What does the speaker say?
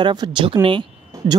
तरफ झुकने।